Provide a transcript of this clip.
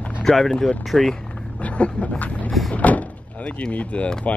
Drive it into a tree. I think you need to find